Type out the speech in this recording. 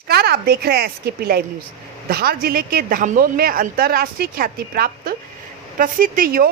नमस्कार, आप देख रहे हैं SKP live news. धार जिले के धामनोद में अंतर्राष्ट्रीय ख्याति प्राप्त प्रसिद्ध योग